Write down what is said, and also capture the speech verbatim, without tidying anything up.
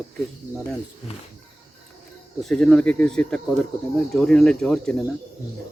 নারায়ণ। তো সেই জন্য অনেকে কেউ সেটা কদর করতে, মানে জহরি নাহলে জহর চেনে না।